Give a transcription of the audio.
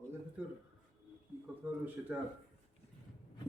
আমাদের ভেতর কী কথা হলো সেটা।